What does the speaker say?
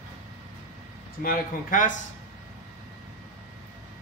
Tomato concasse.